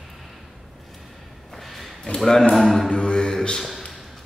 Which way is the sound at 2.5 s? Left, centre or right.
Centre.